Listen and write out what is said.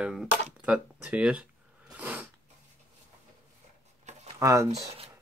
That to it. And.